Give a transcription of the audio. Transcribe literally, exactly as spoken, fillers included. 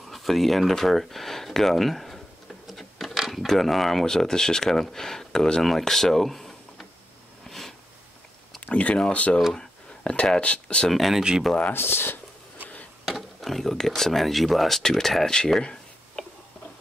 For the end of her gun, gun arm, so this just kind of goes in like so. You can also attach some energy blasts. Let me go get some energy blasts to attach here.